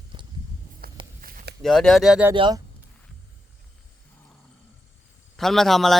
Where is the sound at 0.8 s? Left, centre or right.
Right.